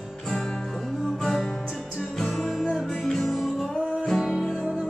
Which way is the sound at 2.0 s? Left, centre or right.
Centre.